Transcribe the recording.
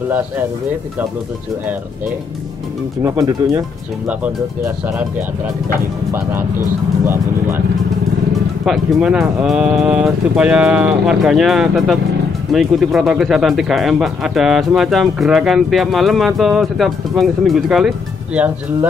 11 RW, 37 RT. Jumlah penduduknya? Jumlah penduduk kisaran di antara 3.420-an. Pak, gimana supaya warganya tetap mengikuti protokol kesehatan 3M, Pak? Ada semacam gerakan tiap malam atau setiap seminggu sekali? Yang jelas.